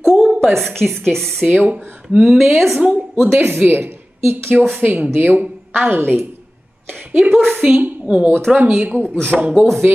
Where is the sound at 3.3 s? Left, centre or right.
Right.